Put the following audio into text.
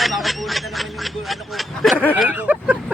Makapunit na naman yung ano ko.